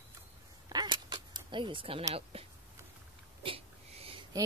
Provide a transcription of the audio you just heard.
Ah, legs is coming out.